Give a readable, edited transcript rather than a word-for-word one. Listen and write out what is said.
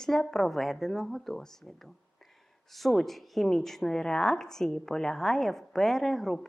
Після проведеного досліду. Суть хімічної реакції полягає в перегрупуванні.